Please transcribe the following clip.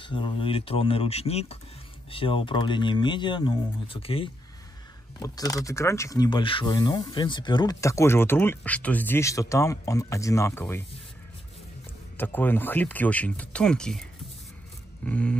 Электронный ручник, все управление медиа, ну, it's okay. Вот этот экранчик небольшой, но, в принципе, руль такой же вот руль, что здесь, что там, он одинаковый. Такой он хлипкий очень, тонкий.